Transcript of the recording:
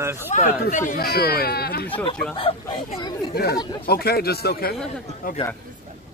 Je sais pas, du chaud, ouais. Du chaud, tu vois. Yeah. Okay, just okay. Okay.